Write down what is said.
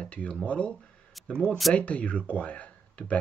To your model, the more data you require to back.